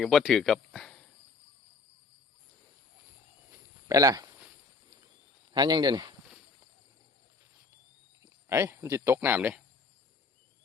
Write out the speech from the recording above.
บ่ถืกครับ ไปล่ะ หาหยังเดี๋ยวนี้ ไอ้ มันสิตกน้ำเด้